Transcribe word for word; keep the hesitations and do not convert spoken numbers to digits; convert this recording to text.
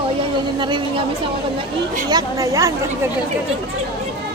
Oh, yan, yan, yan, narinig namin sa ako na iiyak na yan. Ganun, ganun, ganun.